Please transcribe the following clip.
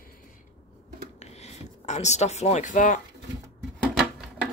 And stuff like that.